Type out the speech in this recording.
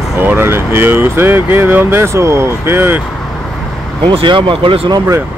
Órale. ¿Y usted qué? ¿De dónde es o qué? ¿Cómo se llama? ¿Cuál es su nombre?